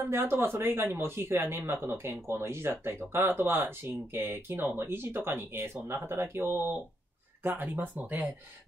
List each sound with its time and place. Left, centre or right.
0.1 s speech: right